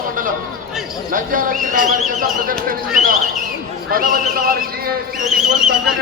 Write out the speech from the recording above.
మండలం నంద్యాల జిల్లా వారి చేత ప్రదర్శనిస్తున్న 10వ జత వారి జిఏహెచ్ రెడ్డి.